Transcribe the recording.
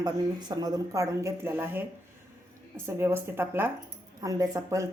आंबा मी मिक्सरमधून काढून घेतलेला आहे. असं व्यवस्थित आपला आंब्याचा पल्प.